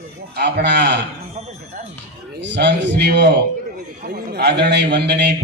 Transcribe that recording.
આપણા સંતશ્રીઓ આદરણીય વંદનીય.